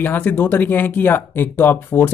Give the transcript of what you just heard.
यहाँ से दो तरीके हैं कि या एक तो आप 4